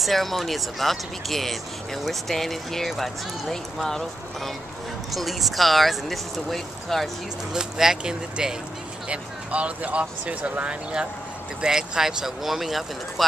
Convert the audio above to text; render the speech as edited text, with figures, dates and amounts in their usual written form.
Ceremony is about to begin, and we're standing here by two late model police cars, and this is the way the cars used to look back in the day. And all of the officers are lining up, the bagpipes are warming up, and the choir.